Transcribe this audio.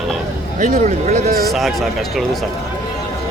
500 ಉಳಿದು ಒಳ್ಳೇದು. ಸಾಕು ಸಾಕು, ಅಷ್ಟು ಉಳಿದು ಸಾಕು.